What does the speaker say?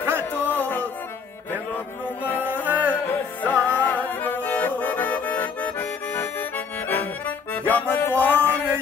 Păcătos, te rog, nu mă lăsa. Ia-mă, Doamne.